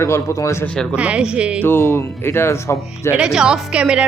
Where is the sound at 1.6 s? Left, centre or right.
Left.